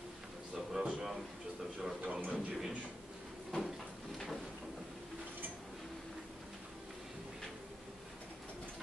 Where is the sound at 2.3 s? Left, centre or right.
Right.